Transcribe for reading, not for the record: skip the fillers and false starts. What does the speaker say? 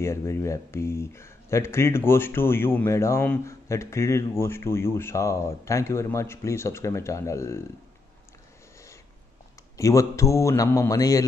Are very happy. That credit goes to you, madam. That credit goes to you, sir. Thank you very much. Please subscribe my channel. ಇವತ್ತು ನಮ್ಮ ಮನೆಯಲ್ಲಿ.